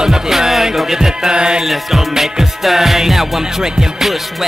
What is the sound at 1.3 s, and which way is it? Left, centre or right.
Music, right.